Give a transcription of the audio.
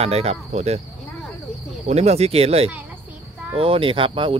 านใดครับ โทษเด้อ โอ้ ในเมืองศรีเกษเลย ไม้ละ 10 จ้า โอ้ นี่ครับ มาอุด